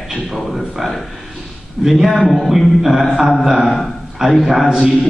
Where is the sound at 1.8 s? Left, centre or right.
Centre.